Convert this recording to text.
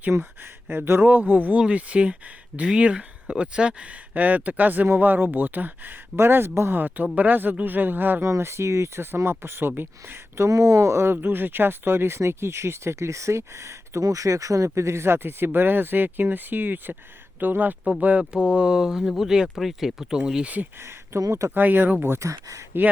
Потім дорогу, вулиці, двір. Оце така зимова робота. Берез багато, береза дуже гарно насіюється сама по собі. Тому дуже часто лісники чистять ліси, тому що якщо не підрізати ці берези, які насіюються, то у нас не буде як пройти по тому лісі. Тому така є робота. Я